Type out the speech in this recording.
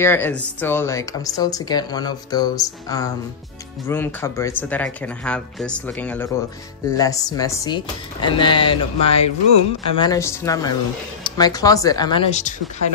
Here is still like, I'm still to get one of those room cupboards so that I can have this looking a little less messy. And then my room, I managed to, not my room, my closet, I managed to kind